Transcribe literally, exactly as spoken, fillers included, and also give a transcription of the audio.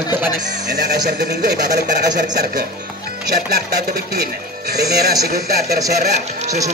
And kay Sir Domingo, ibabalik para kay Sir Sarko. Shot clock down to fifteen. Primera, segunda, tercera. Susunod.